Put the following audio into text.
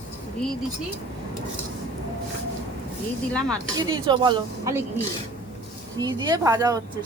ঘি দিছি, ঘি দিলাম। আর কি দিয়েছো বলো? খালি ঘি। ঘি দিয়ে ভাজা হচ্ছে।